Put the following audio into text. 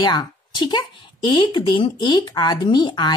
ठीक है, एक दिन एक आदमी।